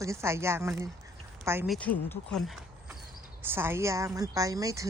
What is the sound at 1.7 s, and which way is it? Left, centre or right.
Speech, centre.